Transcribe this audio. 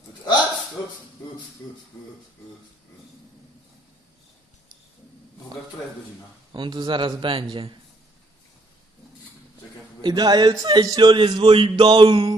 A! W ogóle, która jest godzina? On tu zaraz będzie. Czekaj, I daję cześć, on jest w moim domu.